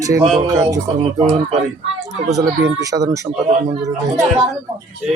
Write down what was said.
Train কার্যক্রম উদ্বোধন করেন উপজেলা বিএনপি সাধারণ সম্পাদক মঞ্জুরুল।